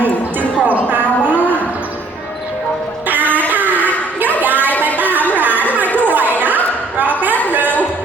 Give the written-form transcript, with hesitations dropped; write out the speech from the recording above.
จึงบอกตาว่า ตาตาเดี๋ยวยายไปตามหลานมาช่วยนะ รอแป๊บหนึ่ง